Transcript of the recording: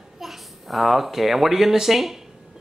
Yes. Okay, and what are you going to sing?